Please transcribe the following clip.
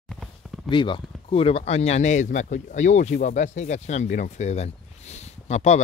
Viva! Kurva anyá, nézd meg, hogy a Józsival beszélgetsz, nem bírom fölvenni. A Pavel.